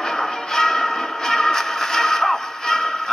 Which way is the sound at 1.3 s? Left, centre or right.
Centre.